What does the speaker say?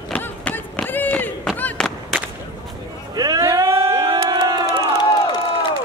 Yeah!